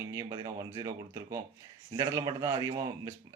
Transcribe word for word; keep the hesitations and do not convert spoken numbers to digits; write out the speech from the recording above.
இங்கேயும் பார்த்தீங்கன்னா one zero கொடுத்துருக்கோம். இந்த இடத்துல மட்டும் தான் அதிகமாக மிஸ்.